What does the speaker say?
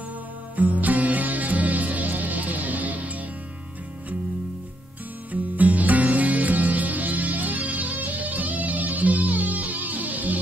(no speech)